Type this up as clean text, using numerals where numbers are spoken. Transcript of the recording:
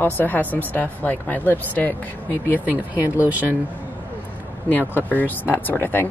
Also has some stuff like my lipstick, maybe a thing of hand lotion, nail clippers, that sort of thing.